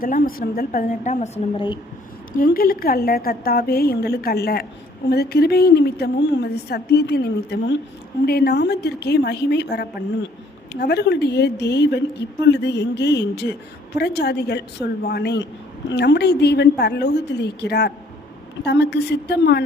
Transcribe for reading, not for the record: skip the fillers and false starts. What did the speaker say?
1ஆம் வசனம் முதல் 18ஆம் வசனம் வரை. எங்களுக்கு அல்ல கர்த்தாவே, எங்களுக்கு அல்ல, உமது கிருபையின் நிமித்தமும் உமது சத்தியத்தின் நிமித்தமும் உம்முடைய நாமத்திற்கே மகிமை வரப்பண்ணும். அவர்களுடைய தேவன் இப்பொழுது எங்கே என்று புறஜாதிகள் சொல்வானேன்? நம்முடைய தேவன் பரலோகத்தில் இருக்கிறார். தமக்கு சித்தமான.